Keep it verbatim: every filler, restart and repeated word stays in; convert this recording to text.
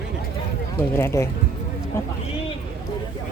เบิ่งกันได้เด้อ.